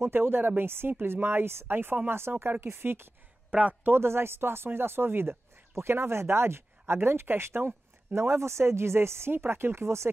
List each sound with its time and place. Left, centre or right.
0.0 s speech: right
3.4 s speech: right
3.8 s speech: right
9.8 s speech: right